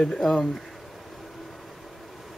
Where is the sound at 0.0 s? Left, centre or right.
Centre.